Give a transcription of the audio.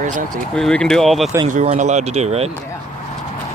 Is empty. We can do all the things we weren't allowed to do, right? Yeah.